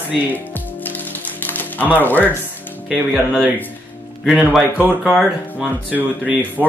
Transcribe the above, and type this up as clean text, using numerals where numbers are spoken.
I'm out of words. Okay, we got another green and white code card. 1, 2, 3, 4.